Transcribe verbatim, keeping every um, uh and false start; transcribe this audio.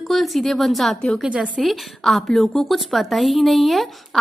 बिल्कुल सीधे बन जाते हो कि जैसे आप लोगों को कुछ पता ही नहीं है।